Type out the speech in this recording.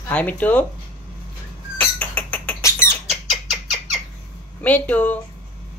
Hi Mittu. Mittu.